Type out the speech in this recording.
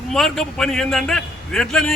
దుర్మార్గపు పని ఏంటంటే రెడ్లని.